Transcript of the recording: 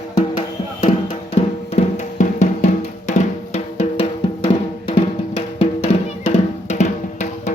(no speech)